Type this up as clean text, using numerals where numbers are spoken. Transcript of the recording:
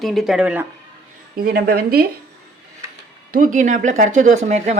தீண்டி தடவலாம். இது நம்ம வந்து தூக்கினாப்புல கரைச்ச தோசை மாதிரி தான்.